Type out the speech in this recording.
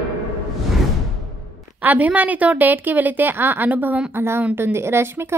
అభిమానితో డేట్కి వెళితే ఆ అనుభవం అలా ఉంటుంది. రష్మిక.